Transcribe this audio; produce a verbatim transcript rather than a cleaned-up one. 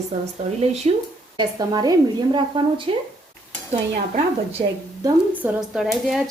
સરસ તળી લઈશું. ગેસ તમારે મીડિયમ રાખવાનો છે. તો અહીંયા આપણા ભજીયા એકદમ સરસ તળાઈ ગયા.